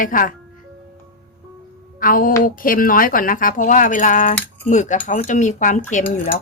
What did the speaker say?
ค่ะ เอาเค็มน้อยก่อนนะคะ เพราะว่าเวลาหมึกอะเขาจะมีความเค็มอยู่แล้ว